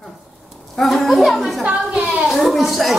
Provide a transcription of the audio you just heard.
啊，好似係咪收嘅？會使。